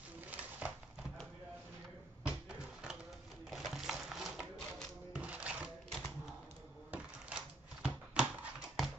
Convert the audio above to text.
Have a good afternoon. You too. Enjoy the rest of the You too. I'll come in the next day.